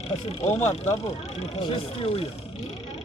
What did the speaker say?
Омад, да бу? Чистый уюн.